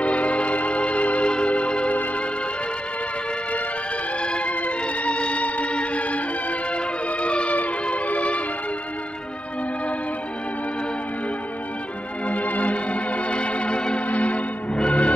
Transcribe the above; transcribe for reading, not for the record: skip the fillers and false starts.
(no speech)